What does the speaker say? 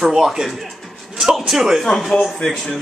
Walken. Don't do it. From Pulp Fiction.